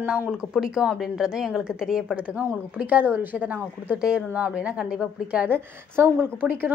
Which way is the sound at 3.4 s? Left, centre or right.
Centre.